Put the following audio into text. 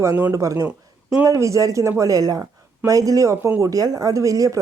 വന്നുകൊണ്ട് പറഞ്ഞു, നിങ്ങൾ വിചാരിക്കുന്ന പോലെയല്ല. മൈഥിലി ഒപ്പം കൂട്ടിയാൽ അത് വലിയ